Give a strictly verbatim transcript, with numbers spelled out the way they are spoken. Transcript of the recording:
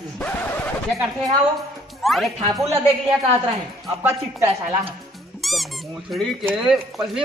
क्या करते हैं वो? अरे ठाकुर ला देख लिया कहत रहे, आपका चिट्टा है साला। तो भोसड़ी के पहले।